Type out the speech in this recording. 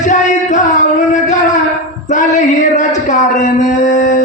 शाहीचा आवळून गळा चाले हे राजकारण.